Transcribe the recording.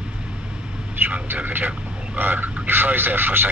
Just trying to do a video call. Oh, you froze there for a second.